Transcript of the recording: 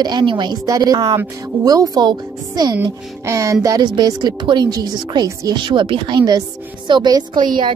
Anyways, that is willful sin, and that is basically putting Jesus Christ, Yeshua, behind us. So basically,